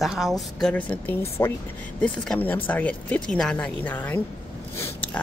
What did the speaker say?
The house, gutters and things. 40. This is coming, I'm sorry, at $59.99.